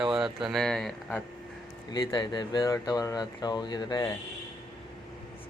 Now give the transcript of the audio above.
Tower ಹತ್ರನೇ ಇಳೀತಾ ಇದೆ. ಬೇರೆ ಟವರ್ ಹತ್ರ ಹೋಗಿದ್ರೆ.